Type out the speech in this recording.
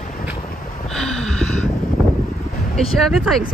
Wir zeigen es.